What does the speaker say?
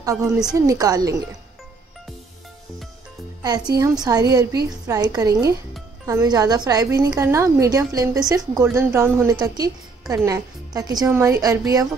अब हम इसे निकाल लेंगे। ऐसे ही हम सारी अरबी फ्राई करेंगे। हमें ज़्यादा फ्राई भी नहीं करना, मीडियम फ्लेम पे सिर्फ गोल्डन ब्राउन होने तक ही करना है, ताकि जो हमारी अरबी है वो